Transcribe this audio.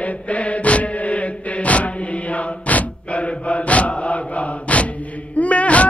تیݙے تے آئیاں کربلا غازی۔ میں